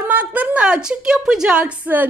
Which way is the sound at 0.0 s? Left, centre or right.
Right.